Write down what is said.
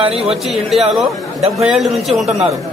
కానీ వచ్చి ఇండియాలో 70 ఏళ్ల నుంచి ఉంటున్నారు.